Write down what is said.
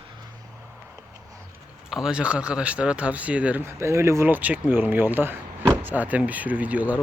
Alacak arkadaşlara tavsiye ederim. Ben öyle vlog çekmiyorum yolda. Zaten bir sürü videoları.